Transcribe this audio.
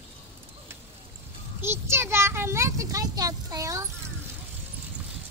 行っちゃダメって書いてあったよ。